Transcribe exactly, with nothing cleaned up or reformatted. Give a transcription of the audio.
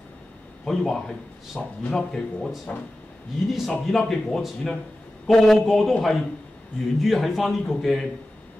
可以話係十二粒嘅果子，而呢十二粒嘅果子呢，個個都係源於喺翻呢個嘅。